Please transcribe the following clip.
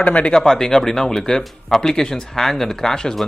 ஆட்டோமேட்டிக்காக பார்த்தீங்க அப்படின்னா உங்களுக்கு applications hang and crashes வந்து.